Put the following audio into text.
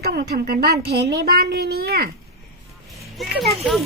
ต้องมาทำการบ้านแทนแม่บ้านด้วยเนี่ย นี่คือหน้าที่